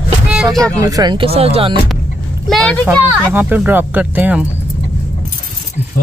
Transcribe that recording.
को अपनी फ्रेंड के साथ जाना है, यहाँ पे ड्रॉप करते हैं हम।